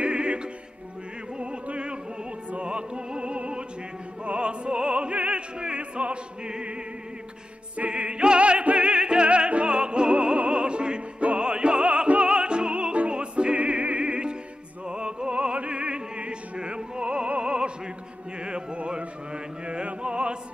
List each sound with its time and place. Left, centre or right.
0.0 s opera: right
1.4 s music: right
2.5 s opera: right
4.2 s music: right
7.9 s music: right
13.1 s opera: right
18.4 s music: right